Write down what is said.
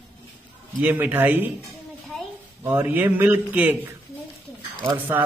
ये मिठाई और ये मिल्क केक और साथ।